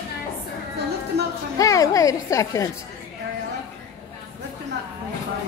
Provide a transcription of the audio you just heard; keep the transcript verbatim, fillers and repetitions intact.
So lift them up from Hey, wait a second. Ariella. Lift them up from the bottom.